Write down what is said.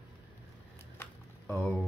Oh.